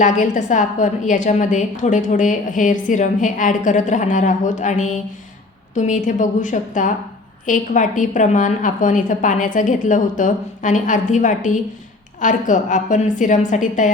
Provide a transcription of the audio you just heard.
लागेल तसं आपण याच्यामध्ये थोडे थोडे हेअर सिरम हे ॲड करत राहणार आहोत. आणि तुम्ही इथे बघू शकता, एक वाटी प्रमाण आपण इथं पाण्याचं घेतलं होतं आणि अर्धी वाटी अर्क आपण सिरमसाठी तयार.